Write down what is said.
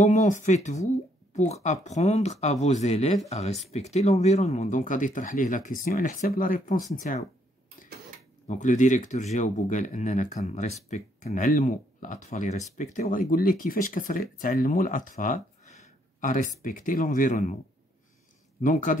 Comment faites-vous pour apprendre à vos élèves à respecter l'environnement؟ Donc غادي يطرح ليه la question على حساب la réponse نتاعو. Donc le directeur جاوب وقال اننا كن respecte، كنعلموا الأطفال ي respecter، وغادي يقول ليه كيفاش كتعلموا الأطفال à respecter l'environnement. Donc غادي.